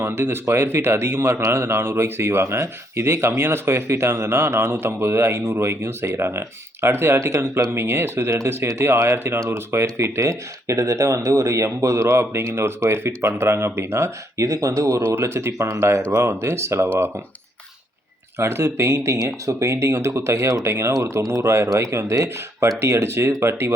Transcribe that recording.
வந்து இந்த square feet அதிகமாக இருக்கனால இந்த 400 ரூவாய்க்கு செய்வாங்க. இதே கம்மியான ஸ்கொயர் ஃபீட்டாக இருந்ததுன்னா 450, 500 ரூவாய்க்கும் செய்கிறாங்க. அடுத்து electrical and plumbing. So இது ரெண்டும் சேர்த்து 1400 ஸ்கொயர் ஃபீட்டு கிட்டத்தட்ட வந்து ஒரு 80 ரூபா அப்படிங்கிற ஒரு ஸ்கொயர் ஃபீட் பண்ணுறாங்க அப்படின்னா இதுக்கு வந்து ஒரு 1,12,000 ரூபா வந்து செலவாகும். அடுத்தது painting. So painting வந்து குத்தகையாக விட்டிங்கன்னா ஒரு 90,000 ரூபாய்க்கு வந்து பட்டி அடித்து பட்டி.